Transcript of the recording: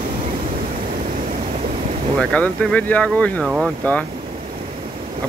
Molecada não tem medo de água hoje não, ó, tá?